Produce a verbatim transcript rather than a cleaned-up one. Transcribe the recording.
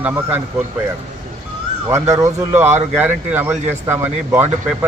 నమ్మకాన్ని కోల్పోయారు. వంద రోజుల్లో ఆరు గ్యారంటీలు అమలు చేస్తామని బాండ్ పేపర్.